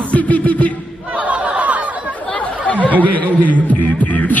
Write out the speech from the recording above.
P P P P. Okay. P P.